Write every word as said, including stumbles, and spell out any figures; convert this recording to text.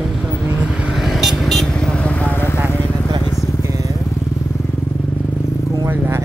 Kami mapapara tayo ng tricycle. Kung wala,